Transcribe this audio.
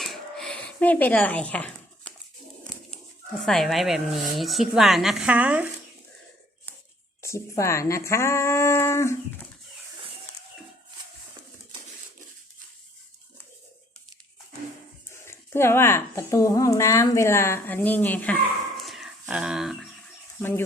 ไม่เป็นไรค่ะ ก็ใส่ไว้แบบนี้คิดว่านะคะ คิดว่านะคะ เพื่อว่าประตูห้องน้ำเวลาอันนี้ไงค่ะ มันอยู่